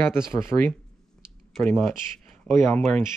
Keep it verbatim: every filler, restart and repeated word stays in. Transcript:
Got this for free, pretty much. Oh yeah, I'm wearing